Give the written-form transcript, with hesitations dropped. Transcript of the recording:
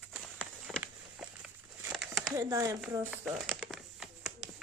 Згинаємо просто.